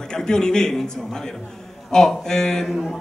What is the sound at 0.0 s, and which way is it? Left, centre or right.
A man's voice, centre.